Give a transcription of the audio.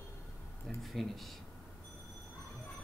Then finish.